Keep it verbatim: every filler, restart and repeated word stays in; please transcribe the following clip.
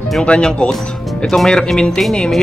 Yung kanyang coat. Ito mahirap i-maintain eh.